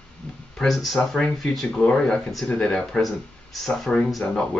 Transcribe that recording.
Present suffering, future glory. I consider that our present sufferings are not